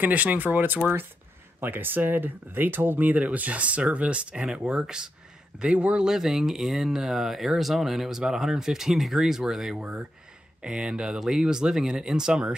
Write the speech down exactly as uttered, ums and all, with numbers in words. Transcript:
Conditioning, for what it's worth, like I said, they told me that it was just serviced and it works. They were living in uh, Arizona, and it was about a hundred fifteen degrees where they were, and uh, the lady was living in it in summer.